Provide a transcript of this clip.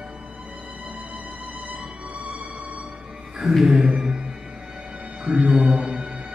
그대 그리워.